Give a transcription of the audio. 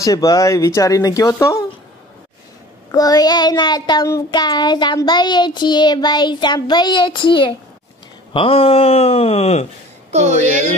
છે ભાઈ, વિચારીને કયો તો. કોયલના ટમકા સાંભળીએ છીએ ભાઈ, સાંભળીએ છીએ. હા. કોયલ.